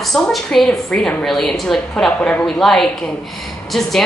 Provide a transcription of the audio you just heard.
So much creative freedom, really, and to like put up whatever we like and just dance.